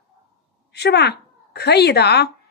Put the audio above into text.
是吧？可以的啊。